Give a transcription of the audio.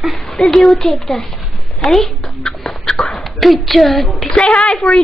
Videotape this. Ready? Picture. Say hi for you.